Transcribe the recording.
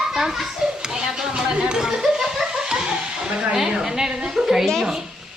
അതിനകത്ത് നമ്മൾ എന്നാ ഇടണം? കഴിഞ്ഞോ? കഴിഞ്ഞോ?